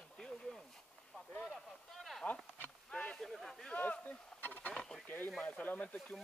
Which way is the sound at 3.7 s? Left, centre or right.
Left.